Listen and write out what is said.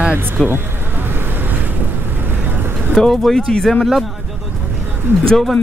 Let's go. तो वही चीज़ है, मतलब जो बंदा।